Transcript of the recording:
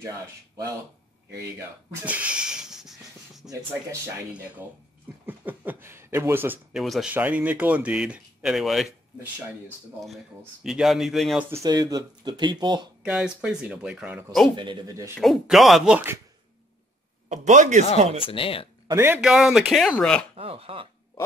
Josh. Well, here you go. It's like a shiny nickel. It was a shiny nickel indeed. Anyway. The shiniest of all nickels. You got anything else to say to the people? Guys, play Xenoblade Chronicles Definitive Edition. Oh God, look! A bug is on it. It's an ant. An ant got on the camera! Oh, huh.